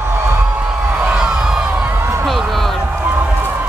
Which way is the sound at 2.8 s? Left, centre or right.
Right.